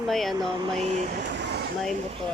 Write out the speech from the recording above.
May ano, may motor.